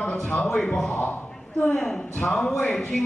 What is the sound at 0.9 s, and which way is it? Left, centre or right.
Speech, left.